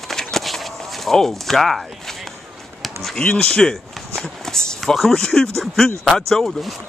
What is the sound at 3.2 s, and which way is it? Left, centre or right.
A man's voice, centre.